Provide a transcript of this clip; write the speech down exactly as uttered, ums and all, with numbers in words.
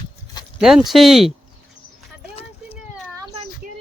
દેનસી.